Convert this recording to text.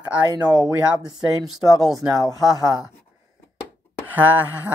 I know, we have the same struggles now. Haha. Ha ha.